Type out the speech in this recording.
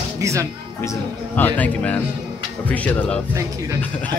Bijan. Bijan. Oh, thank you, man. Appreciate the love. Thank you.